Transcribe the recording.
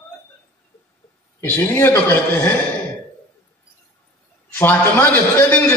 इसलिए तो कहते हैं फातिमा जितने दिन।